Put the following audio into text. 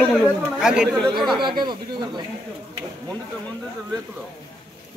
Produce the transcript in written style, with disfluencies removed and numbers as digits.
আগে। মন্দিরটা।